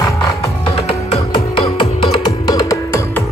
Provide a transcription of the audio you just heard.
(no speech)